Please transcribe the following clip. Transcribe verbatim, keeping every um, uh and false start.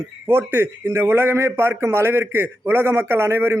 போட்டு இந்த உலகமே பார்க்கும் அளவிற்கு உலக மக்கள் அனைவரும்.